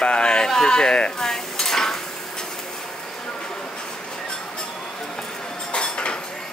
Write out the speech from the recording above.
拜，谢谢。拜。